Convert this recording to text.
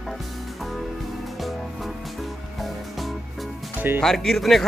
हरकीरत ने।